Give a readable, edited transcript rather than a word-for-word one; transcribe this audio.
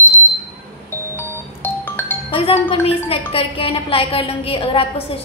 For example मैं ये select करके एंड अप्लाई कर लूँगी। अगर आपको।